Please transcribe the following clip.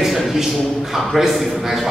沉积出 compressive 耐。